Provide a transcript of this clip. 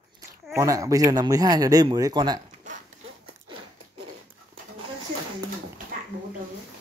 Con ạ, bây giờ là 12 giờ đêm rồi đấy con ạ. Tớ vẫn chưa thể ngủ, tại bố tớ.